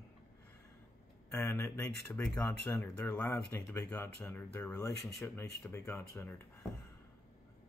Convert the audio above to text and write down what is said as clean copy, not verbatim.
And it needs to be God-centered. Their lives need to be God-centered. Their relationship needs to be God-centered.